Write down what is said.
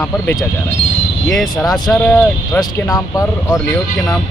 पर बेचा जा रहा है। ये सरासर ट्रस्ट के नाम पर और लेआउट के नाम।